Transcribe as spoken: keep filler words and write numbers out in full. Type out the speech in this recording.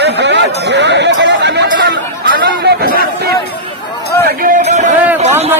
আনন্দ।